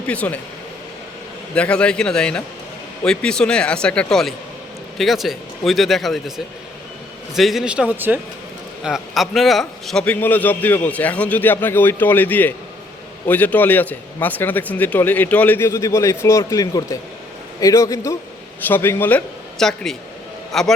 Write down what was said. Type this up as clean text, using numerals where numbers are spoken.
পিছনে দেখা যায় কি না জানি না, ওই পিছনে আছে একটা টলি, ঠিক আছে, ওই যে দেখা যাইতেছে। যেই জিনিসটা হচ্ছে, আপনারা শপিং মলে জব দিবে বলছে, এখন যদি আপনাকে ওই টলি দিয়ে, ওই যে টলি আছে মাঝখানে দেখছেন যে টলি, এই টলি দিয়ে যদি বলে এই ফ্লোর ক্লিন করতে, এটাও কিন্তু শপিং মলের চাকরি। আবার।